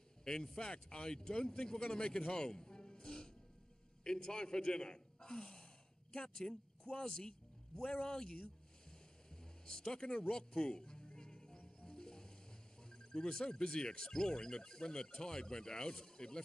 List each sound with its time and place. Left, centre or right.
0.2 s a sound: centre
0.6 s a man's voice: left
11.1 s music: centre
12.8 s speech: centre